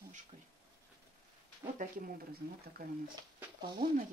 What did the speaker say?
Ложкой. Вот таким образом, вот такая у нас колонна.